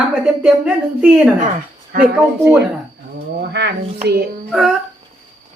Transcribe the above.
ก็เต็มๆเนี่ย 14 นั่นน่ะ เลขเก่าปู่นั่นน่ะ โอ้ 514 เออ